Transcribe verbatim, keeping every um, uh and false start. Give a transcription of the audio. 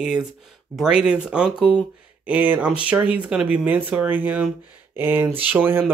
Is Brayden's uncle, and I'm sure he's gonna be mentoring him and showing him the